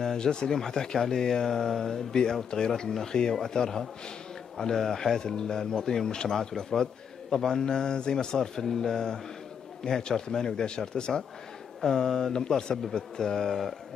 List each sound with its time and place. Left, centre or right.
0.0 s speech: centre